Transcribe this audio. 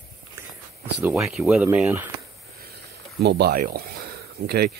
This is the Wacky Weatherman mobile. Okay.